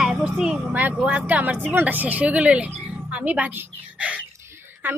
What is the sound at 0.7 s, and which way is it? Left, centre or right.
A woman's voice, right.